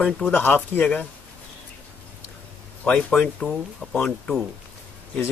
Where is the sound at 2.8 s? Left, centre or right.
Centre.